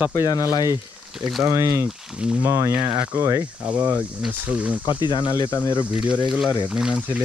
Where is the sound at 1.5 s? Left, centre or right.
Right.